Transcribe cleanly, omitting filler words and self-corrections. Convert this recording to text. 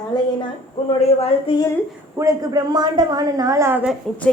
நாளைய நாள் உன்னுடைய வாழ்க்கையில் உனக்கு பிரம்மாண்டமான நாளாக நிச்சயம்.